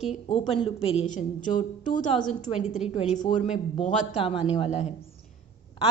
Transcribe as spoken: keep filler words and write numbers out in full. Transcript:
Open look variation, जो दो हज़ार तेईस चौबीस में बहुत काम आने वाला है।